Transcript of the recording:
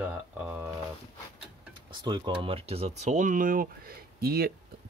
Стойку амортизационную и